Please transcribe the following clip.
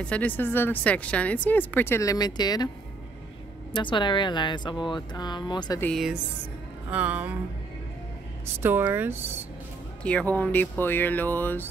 So this is the section. It seems pretty limited. That's what I realized about most of these stores. Your Home Depot, your Lowe's.